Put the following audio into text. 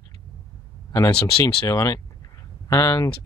And then some seam seal on it. And